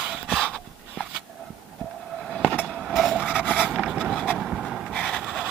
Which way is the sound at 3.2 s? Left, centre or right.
Centre.